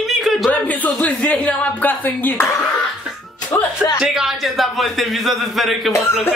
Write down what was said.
Nimic. Bă, mi s-o dus direct, n-am apucat să înghit. Și cam acesta a fost episodul, sper că v-a plăcut.